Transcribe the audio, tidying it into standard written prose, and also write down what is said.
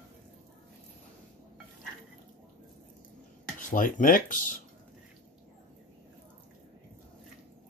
Slight mix.